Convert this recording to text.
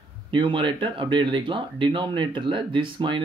Numerator அப்படியே எழுதிக்கலாம். டினாமினேட்டரில் this minus.